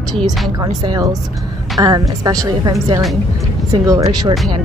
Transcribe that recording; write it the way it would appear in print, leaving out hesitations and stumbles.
to use Hankcon sails, especially if I'm sailing single or short-handed.